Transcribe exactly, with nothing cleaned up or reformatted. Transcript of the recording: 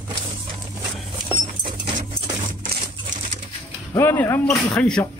راني عمرت الخيشه.